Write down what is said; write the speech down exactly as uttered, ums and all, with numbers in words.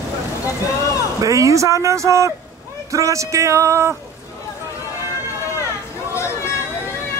네, 인사하면서 들어가실게요.